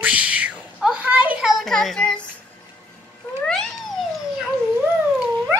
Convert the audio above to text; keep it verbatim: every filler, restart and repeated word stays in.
Oh, hi, helicopters.